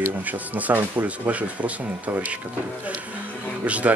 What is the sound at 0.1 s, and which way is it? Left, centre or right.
Speech, right.